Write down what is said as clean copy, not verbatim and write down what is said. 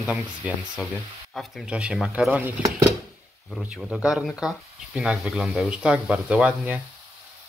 Gzwian sobie. A w tym czasie makaronik już wrócił do garnka. Szpinak wygląda już tak, bardzo ładnie.